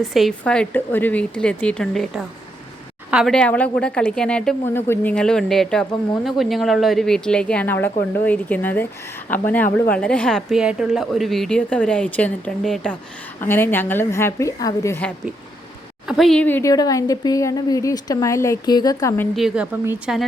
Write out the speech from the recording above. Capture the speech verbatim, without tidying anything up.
സേഫായിട്ട് ഒരു വീട്ടിലെത്തിയിട്ടുണ്ട് കേട്ടോ. അവിടെ അവളെ കൂടെ കളിക്കാനായിട്ട് മൂന്ന് കുഞ്ഞുങ്ങളും ഉണ്ട് കേട്ടോ. അപ്പം മൂന്ന് കുഞ്ഞുങ്ങളുള്ള ഒരു വീട്ടിലേക്കാണ് അവളെ കൊണ്ടുപോയിരിക്കുന്നത്. അങ്ങനെ അവൾ വളരെ ഹാപ്പി ആയിട്ടുള്ള ഒരു വീഡിയോ ഒക്കെ അവർ അയച്ചു തന്നിട്ടുണ്ട് കേട്ടോ. അങ്ങനെ ഞങ്ങളും ഹാപ്പി, അവരും ഹാപ്പി. അപ്പോൾ ഈ വീഡിയോയുടെ വൈൻഡപ്പ് ചെയ്യുകയാണ്. വീഡിയോ ഇഷ്ടമായി ലൈക്ക് ചെയ്യുക, കമൻറ്റ് ചെയ്യുക. അപ്പം ഈ ചാനൽ.